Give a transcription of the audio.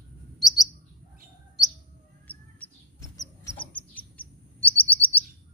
(no speech)